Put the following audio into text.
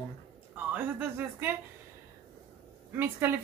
Ay, entonces es que mis calificaciones.